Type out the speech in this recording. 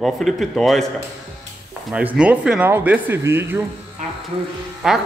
Igual o Felipe Toys, cara. Mas no final desse vídeo, a